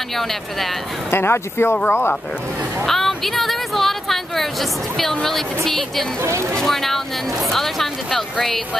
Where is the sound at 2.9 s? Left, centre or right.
Centre.